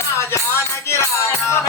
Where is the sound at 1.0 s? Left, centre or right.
Left.